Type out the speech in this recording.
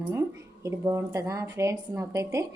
ఇది బాగుంటుందా ఫ్రెండ్స్? నాకైతే.